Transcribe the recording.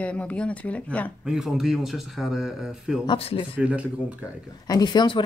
Mobiel natuurlijk, ja. Maar in ieder geval een 360 graden film. Absoluut. Dus dan kun je letterlijk rondkijken. En die films worden